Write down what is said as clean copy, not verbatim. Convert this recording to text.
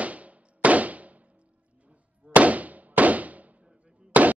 You just work like that, Vicky?